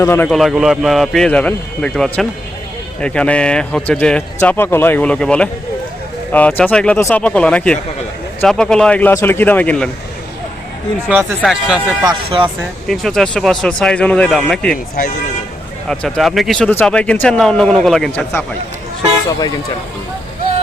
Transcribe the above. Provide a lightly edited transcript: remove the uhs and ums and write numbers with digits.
ধরনের কলাগুলো আপনারা পেয়ে যাবেন, দেখতে পাচ্ছেন। এখানে হচ্ছে যে চাপা কলা এগুলোকে বলে। চাচা, এগুলো তো চাপা কলা নাকি? চাপা কলা এগুলো আসলে কি দামে কিনলেন? 300 আছে, 400 আছে, 500 আছে। 300, 400, 500, সাইজ অনুযায়ী দাম নাকি? সাইজ অনুযায়ী। আচ্ছা, আপনি কি শুধু চাপাই কিনছেন না অন্য কোনো কলা কিনছেন? চাপাই। শুধু চাপাই কিনছেন।